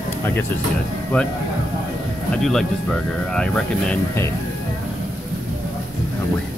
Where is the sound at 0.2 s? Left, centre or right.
Centre.